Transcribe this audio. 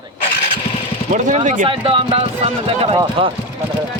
Motorcycle দেখি। Side দাও, আমরা সামনে দেখা। হ্যাঁ, হ্যাঁ।